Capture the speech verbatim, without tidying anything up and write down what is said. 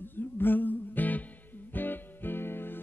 Brown.